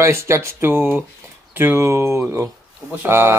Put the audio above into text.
Christchurch to Ubos yung